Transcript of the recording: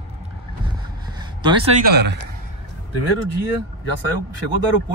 Então é isso aí, galera. Primeiro dia, já saiu, chegou do aeroporto.